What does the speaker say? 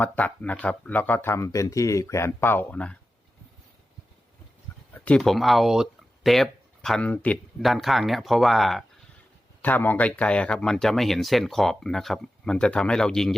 มาตัดนะครับ แล้วก็ทำเป็นที่แขวนเป้านะ ที่ผมเอาเทปพันติดด้านข้างเนี้ยเพราะว่า ถ้ามองไกลๆครับ มันจะไม่เห็นเส้นขอบนะครับ มันจะทำให้เรายิง